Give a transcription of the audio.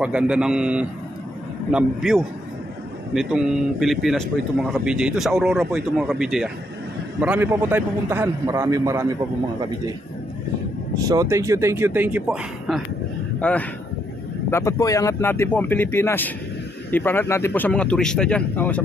Paganda ng view nitong Pilipinas po ito, mga ka-BJ. Ito sa Aurora po ito, mga ka-BJ. Ah. Marami pa po tayo pupuntahan. Marami, marami pa po, mga ka-BJ. So thank you, thank you, thank you po. Dapat po iangat natin po ang Pilipinas. Ipangat natin po sa mga turista dyan. Sa